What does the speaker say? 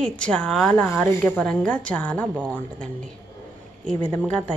చాలా ఆరోగ్యపరంగా చాలా బాగుంటుందండి. ఈ విధంగా.